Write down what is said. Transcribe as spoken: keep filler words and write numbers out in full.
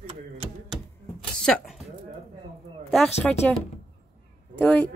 Zo. Dag schatje. Doei.